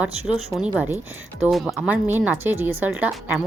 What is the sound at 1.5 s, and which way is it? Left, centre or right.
Speech, centre.